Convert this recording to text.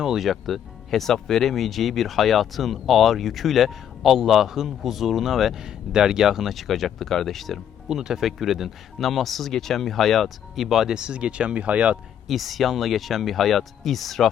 Olacaktı? Hesap veremeyeceği bir hayatın ağır yüküyle Allah'ın huzuruna ve dergahına çıkacaktı kardeşlerim. Bunu tefekkür edin. Namazsız geçen bir hayat, ibadetsiz geçen bir hayat, isyanla geçen bir hayat, israf.